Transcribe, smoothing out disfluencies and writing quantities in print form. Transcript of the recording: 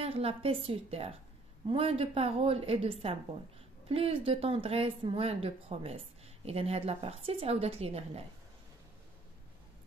La paix sur terre. Moins de paroles et de symboles. Plus de tendresse, moins de promesses. إذا هاد la partie تعاودت لينا هنايا.